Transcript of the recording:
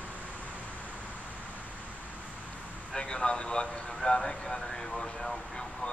Regionalni vlak iz Ljubljane, ki nadaljuje vožnjo v Pivko.